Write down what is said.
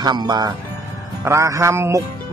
ហាំបាទរ៉ាហាំមុខ។